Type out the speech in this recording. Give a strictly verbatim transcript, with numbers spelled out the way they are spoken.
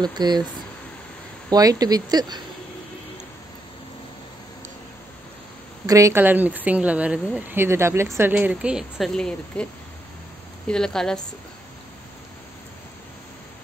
உங்களுக்கு white with grey colour மிக்சிங்கில் வருது. இது டபுள் எக்ஸ்எல்லே இருக்குது, எக்ஸ்எல்லே இருக்குது. இதில் கலர்ஸ்.